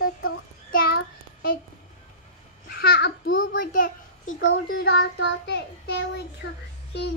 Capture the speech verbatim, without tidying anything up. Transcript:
The dog down and have a boo boo there. He goes to the doctor. Then we come.